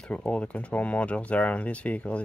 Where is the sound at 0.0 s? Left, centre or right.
Centre.